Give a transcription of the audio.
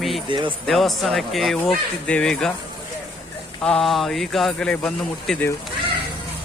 ದೇವಸ್ಥಾನಕ್ಕೆ ಹೋಗ್ತಿದ್ದೇವೆ ಈಗ. ಈಗಾಗಲೇ ಬಂದು ಮುಟ್ಟಿದೆವು.